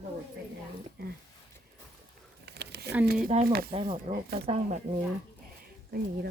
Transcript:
โบสถ์เป็นอย่างนี้อ่ะ อันนี้ ได้หมดได้หมดลูกก็สร้างแบบนี้ ก็อย่างนี้.